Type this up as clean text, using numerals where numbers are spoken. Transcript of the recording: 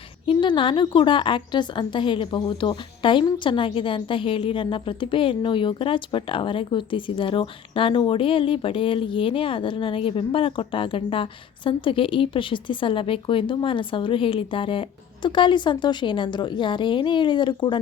ಇನ್ನು ನಾನು ಕೂಡ ಆ್ಯಕ್ಟ್ರೆಸ್ ಅಂತ ಹೇಳಬಹುದು. ಟೈಮಿಂಗ್ ಚೆನ್ನಾಗಿದೆ ಅಂತ ಹೇಳಿ ನನ್ನ ಪ್ರತಿಭೆಯನ್ನು ಯೋಗರಾಜ್ ಭಟ್ ಅವರೇ ಗುರುತಿಸಿದರು. ನಾನು ಒಡೆಯಲಿ ಬಡೆಯಲಿ ಏನೇ ಆದರೂ ನನಗೆ ಬೆಂಬಲ ಕೊಟ್ಟ ಗಂಡ ಸಂತುಗೆ ಈ ಪ್ರಶಸ್ತಿ ಸಲ್ಲಬೇಕು ಎಂದು ಮಾನಸ್ ಅವರು ಹೇಳಿದ್ದಾರೆ. ತುಕಾಲಿ ಸಂತೋಷ್ ಏನಂದ್ರು, ಯಾರೇನೇ ಹೇಳಿದರೂ ಕೂಡ.